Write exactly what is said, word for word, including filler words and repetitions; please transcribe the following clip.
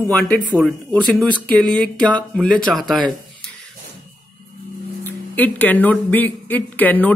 Wanted for it, और सिंधु इसके लिए क्या मूल्य चाहता है। It can not be it can not.